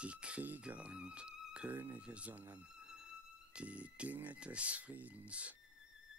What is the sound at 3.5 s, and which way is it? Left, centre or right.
Speech, right.